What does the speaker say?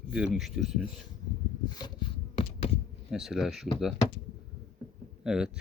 Görmüştürsünüz. Mesela şurada. Evet.